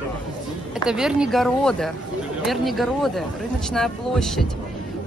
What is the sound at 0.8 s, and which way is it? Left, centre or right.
A woman's voice, centre.